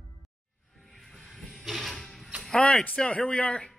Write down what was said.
All right, so here we are.